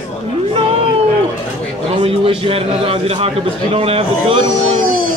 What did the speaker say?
No! The moment you wish you had another Azi Dahaka, but you don't have the good one.